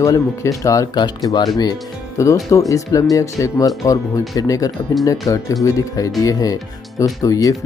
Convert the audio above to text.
वाले मुख्य star cast के बारे में। तो दोस्तों इस फिल्म में अक्षय कुमार और भूमि पेडनेकर अभिनय करते हुए दिखाई दिए हैं। दोस्तों ये।